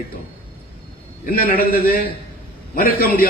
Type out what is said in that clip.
என்ன நடந்தது? மறுக்க முடியாது.